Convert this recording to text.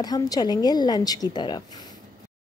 हम चलेंगे लंच की तरफ।